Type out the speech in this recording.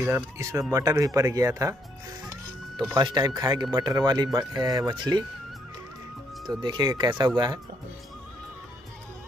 इधर इसमें मटर भी पड़ गया था, तो फर्स्ट टाइम खाएंगे मटर वाली मछली, तो देखेंगे कैसा हुआ है।